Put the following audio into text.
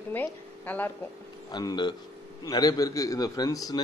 வரைக்குமே நல்லாயிருக்கும். அண்டு நிறைய பேருக்கு இந்த ஃப்ரெண்ட்ஸ்னு.